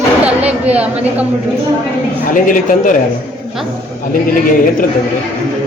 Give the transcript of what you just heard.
ಅಲ್ಲೇ ಮನಿಕೊಂಬಿಟ್ರು. ಅಲ್ಲಿಂದ ಇಲ್ಲಿಗೆ ತಂದವ್ರು ಯಾರು? ಹಾಂ. ಅಲ್ಲಿಂದ ಇಲ್ಲಿಗೆ ಏತ್ರ ತಂದ್ರಿ?